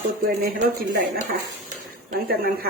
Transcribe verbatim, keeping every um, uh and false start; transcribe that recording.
เปื่อยๆเนี่ยให้เรากินได้นะคะ หลังจากนั้นค่ะ